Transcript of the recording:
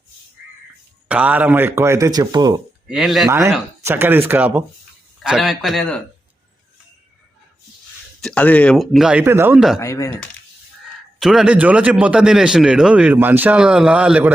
కారం ఎక్కువ అయితే చెప్పు. ఏం లేదు. నానే చక్కెర తీసుకురాపు. కారం ఎక్కువ లేదు. అది ఇంకా అయిపోయిందా? ఉందా? అయిపోయింది. చూడండి, జోలో చిప్ మొత్తం తినేసిండు వీడు. వీడు మనిషి లేకుంటే.